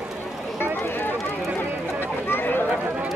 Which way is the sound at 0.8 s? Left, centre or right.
Left.